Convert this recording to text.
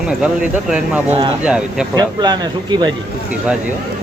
અમે કરી લીધો ટ્રેનમાં, બહુ મજા આવી. થેપલા. થેપલા અને સૂકી ભાજી. સૂકી ભાજી હો.